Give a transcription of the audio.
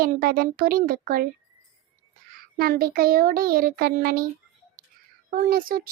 என்பதன் புரிந்து கொள். நம்பிக்கையோடு இரு கண்மணி. உன்னை சுற்றி.